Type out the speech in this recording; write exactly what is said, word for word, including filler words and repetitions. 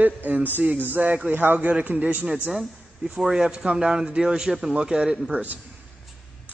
And see exactly how good a condition it's in before you have to come down to the dealership and look at it in person.